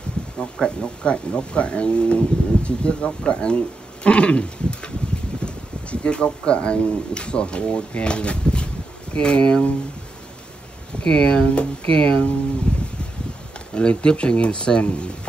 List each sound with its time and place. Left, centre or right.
0.4 s speech: left
11.1 s speech: left
12.7 s a sound: left
13.7 s speech: left